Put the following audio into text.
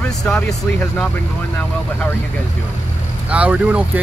Harvest obviously has not been going that well, but how are you guys doing? We're doing okay.